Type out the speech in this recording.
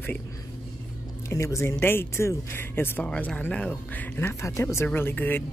And it was in date too, as far as I know. And I thought that was a really good